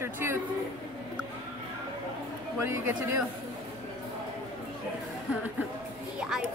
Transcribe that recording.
Your tooth. What do you get to do?